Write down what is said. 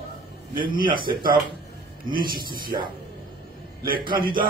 N'est ni acceptable ni justifiable. Les candidats